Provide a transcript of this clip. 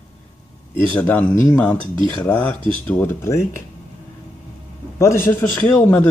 Is er dan niemand die geraakt is door de preek? Wat is het verschil met de